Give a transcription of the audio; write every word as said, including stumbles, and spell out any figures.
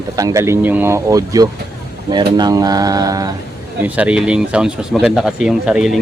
Tatanggalin yung uh, audio. Meron ng ah, yung sariling sounds. Mas maganda kasi yung sariling.